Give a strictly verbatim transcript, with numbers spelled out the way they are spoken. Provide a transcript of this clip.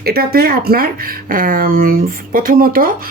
এটাতে আপনার প্রথমত।